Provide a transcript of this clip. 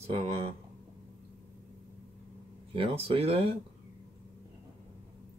So, can y'all see that?